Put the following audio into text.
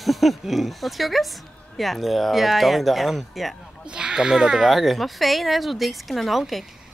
Wat jongens? Ja. Ja, kan ik dat aan? Ja. Kan mij dat dragen? Maar fijn hè, zo dikje en al, kijk.